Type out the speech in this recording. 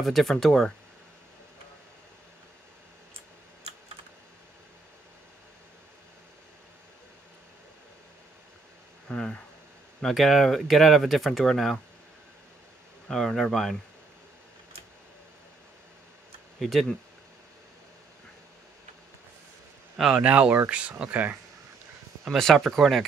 Of a different door. Huh. Now get out of a different door now. Oh, never mind. You didn't. Oh, now it works. Okay. I'm gonna stop recording.